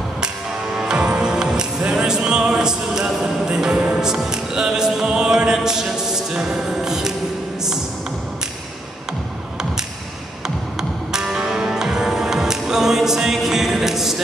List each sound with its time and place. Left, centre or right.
0.7 s music: centre
10.8 s music: centre